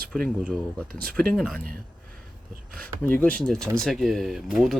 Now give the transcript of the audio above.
스프링 구조 같은, 스프링은 아니에요. 그럼 이것이 이제 전 세계 모든